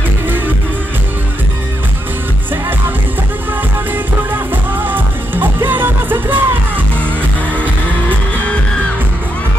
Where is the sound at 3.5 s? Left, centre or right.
Right.